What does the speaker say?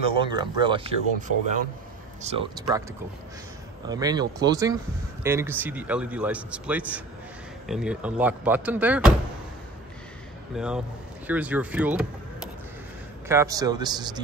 The longer umbrella here won't fall down, so it's practical. Manual closing, and you can see the LED license plates and the unlock button there. Now, here's your fuel cap. So this is the